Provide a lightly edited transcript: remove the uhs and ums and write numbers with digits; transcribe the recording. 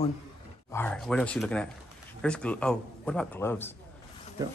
All right, what else you looking at? There's oh, what about gloves?